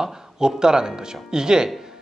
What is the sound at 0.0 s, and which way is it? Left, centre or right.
Speech, right.